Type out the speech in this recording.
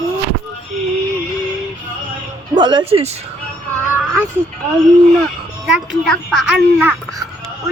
ভালো আছিস?